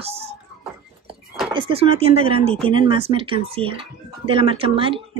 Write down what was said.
Es que es una tienda grande y tienen más mercancía. De la marca Mud.